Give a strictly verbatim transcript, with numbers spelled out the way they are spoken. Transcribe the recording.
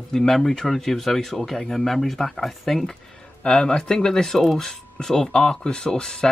The memory trilogy of Zoe sort of getting her memories back, I think. Um, I think that this sort of sort of arc was sort of set.